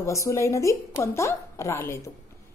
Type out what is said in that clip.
వసూలైనది, కొంత రాలేదు.